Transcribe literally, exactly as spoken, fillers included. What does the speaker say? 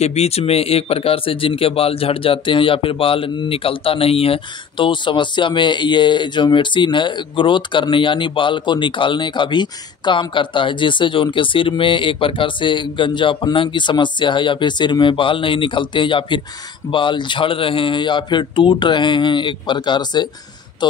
के बीच में एक प्रकार से जिनके बाल झड़ जाते हैं या फिर बाल निकलता नहीं है, तो उस समस्या में ये जो मेडिसिन है ग्रोथ करने यानी बाल को निकालने का भी काम करता है, जिससे जो उनके सिर में एक प्रकार से गंजापना की समस्या है या फिर सिर में बाल नहीं निकलते हैं या फिर बाल झड़ रहे हैं या फिर टूट रहे हैं एक प्रकार से, तो।